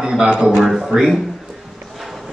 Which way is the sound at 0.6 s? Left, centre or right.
Centre.